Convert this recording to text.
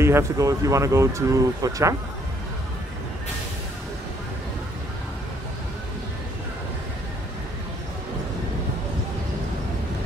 You have to go if you want to go to Koh Chang.